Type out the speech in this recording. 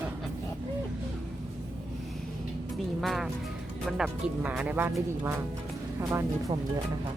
ดีมาก มันดับกลิ่นหมาในบ้านได้ดีมาก ถ้าบ้านนี้ผมเยอะนะคะ